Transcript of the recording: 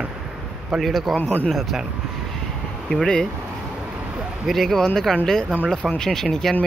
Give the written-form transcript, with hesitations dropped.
പള്ളിയുടെ കോമ്പൗണ്ടിനകത്താണ്. ഇവിടെ ഇവരെയൊക്കെ വന്ന് കണ്ട് നമ്മളുടെ ഫംഗ്ഷൻ ക്ഷണിക്കാൻ.